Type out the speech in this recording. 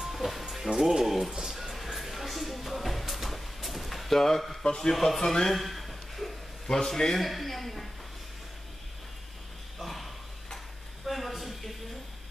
На голову. Так, пошли, пацаны. Пошли.